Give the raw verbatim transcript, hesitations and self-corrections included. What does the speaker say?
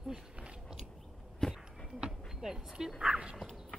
Nej, spil.